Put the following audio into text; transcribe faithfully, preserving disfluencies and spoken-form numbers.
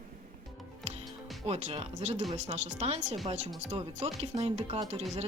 Отже, зарядилась наша станція, бачимо сто відсотків на індикаторі.